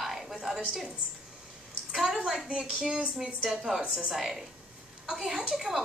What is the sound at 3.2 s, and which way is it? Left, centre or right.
A woman's voice, centre.